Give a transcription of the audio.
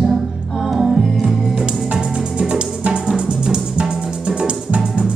Jump on it.